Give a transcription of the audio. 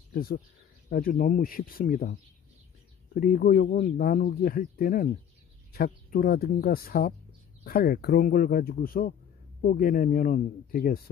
그래서 아주 너무 쉽습니다. 그리고 요건 나누기 할 때는 작두라든가 삽, 칼 그런 걸 가지고서 뽀개내면 되겠어요.